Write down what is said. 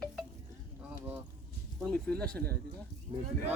पण मी ఫీల్డ్ లేదు.